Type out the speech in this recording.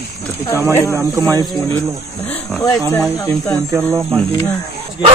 कामाक गेले, आमकां मागीर फोन येयलो, मागीर तेमी फोन केल्लो मागीर.